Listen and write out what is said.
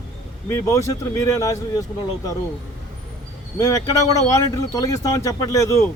మీ భవిష్యత్తును మీరే నాశనం చేసుకున్న వాళ్ళు అవుతారు. మేము ఎక్కడా కూడా వాలంటీర్లు తొలగిస్తామని చెప్పట్లేదు.